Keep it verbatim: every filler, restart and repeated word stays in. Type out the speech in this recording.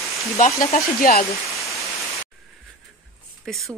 Debaixo da caixa de água. Pessoal.